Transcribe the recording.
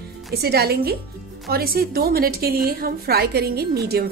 इसे डालेंगे और इसे 2 मिनट के लिए हम फ्राई करेंगे मीडियम।